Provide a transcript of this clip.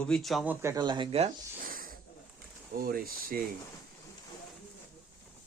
খুবই চমৎকার একটা লেহেঙ্গা। ওরে সেই।